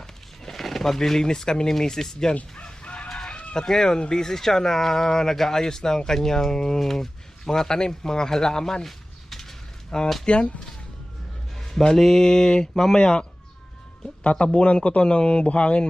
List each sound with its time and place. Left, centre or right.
0.4 s a sound: centre
1.3 s speech: left
2.8 s chicken: left
3.5 s speech: centre
8.9 s a sound: centre
9.9 s speech: left
10.2 s music: left
11.5 s a sound: centre
11.9 s speech: centre
13.0 s music: left
14.3 s speech: left
15.0 s music: left